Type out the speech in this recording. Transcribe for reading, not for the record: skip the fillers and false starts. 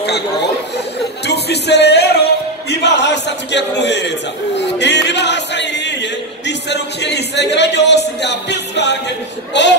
Kako dufise rero ibahasa tugiye kumuhereza. Iri bahasa iriye riserukiye isengero ryose rya Peace Bank.